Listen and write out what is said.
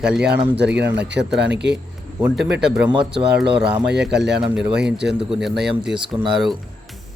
కళ్యాణం జరిగిన నక్షత్రానికి ఒంటిమిట్ట బ్రహ్మోత్సవాలలో రామయ్య కళ్యాణం నిర్వహించేందుకు నిర్ణయం తీసుకున్నారు.